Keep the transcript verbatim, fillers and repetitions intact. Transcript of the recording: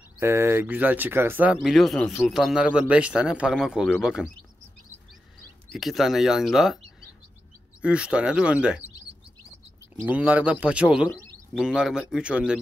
Ee, güzel çıkarsa biliyorsunuz sultanlarda beş tane parmak oluyor. Bakın. iki tane yanında, üç tane de önde. Bunlarda paça olur. Bunlarda üç önde.